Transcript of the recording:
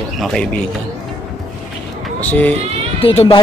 Mga kaibigan. Kasi ito yung bahay.